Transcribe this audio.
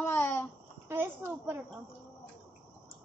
അത് സൂപ്പർ കേട്ടോ.